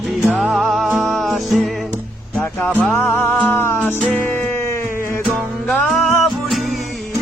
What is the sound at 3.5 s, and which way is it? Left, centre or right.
Music, left.